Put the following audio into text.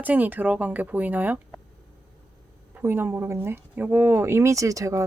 사진이 들어간 게 보이나요? 보이나 모르겠네. 이거 이미지 제가